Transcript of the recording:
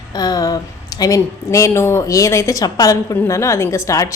I mean నేను ఏదైతే చెప్పాలనుకుంటున్నానో అది ఇంకా స్టార్ట్.